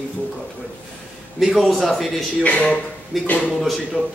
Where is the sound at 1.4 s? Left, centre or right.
Centre.